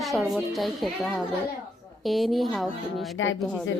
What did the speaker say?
শরবতটাই খেতে হবে, any how finish করতে হবে।